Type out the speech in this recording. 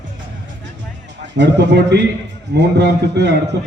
அடுத்த போட்டி மூன்றாம் சுற்று. அடுத்த.